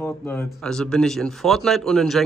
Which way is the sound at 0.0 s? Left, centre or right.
Centre.